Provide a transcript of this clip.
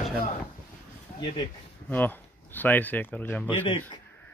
ये देख। ओह, size check करो, जंबो। ये देख।